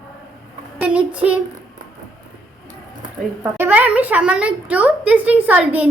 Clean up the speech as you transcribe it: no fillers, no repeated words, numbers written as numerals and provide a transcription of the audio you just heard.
নিচ্ছি। এবার আমি সামান্য একটু টেস্টিং সল্ট দিয়ে।